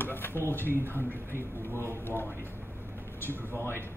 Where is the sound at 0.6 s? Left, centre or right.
Right.